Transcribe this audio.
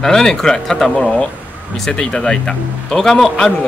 7年くらい経ったものを見せていただいた動画もあるの。